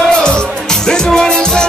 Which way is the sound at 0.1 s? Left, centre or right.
Centre.